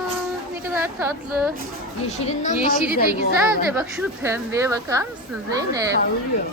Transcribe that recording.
Ne kadar tatlı. Yeşilinden daha Yeşili de güzel de bak şunu pembeye bakar mısın Zeynep? Parlıyor.